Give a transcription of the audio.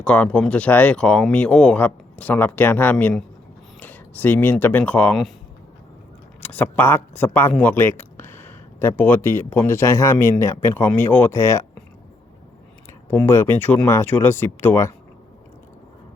ก่อนผมจะใช้ของมีโอครับสำหรับแกน 5 มิล 4 มิลจะเป็นของสปาร์คหมวกเหล็ก แต่ปกติผมจะใช้ 5 มิลเนี่ยเป็นของมีโอแท้ ผมเบิกเป็นชุดมาชุดละ 10 ตัว